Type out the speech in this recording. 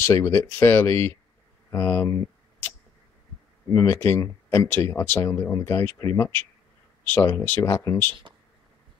See with it fairly mimicking empty, I'd say, on the gauge pretty much. So let's see what happens.